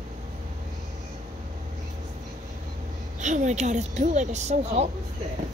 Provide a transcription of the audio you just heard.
Oh my god, this bootleg is so hot. Oh, what's that?